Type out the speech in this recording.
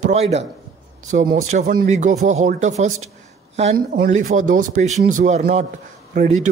Provider. So most often we go for Holter first, and only for those patients who are not ready to